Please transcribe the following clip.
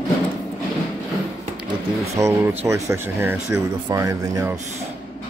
Look through this whole little toy section here and see if we can find anything else.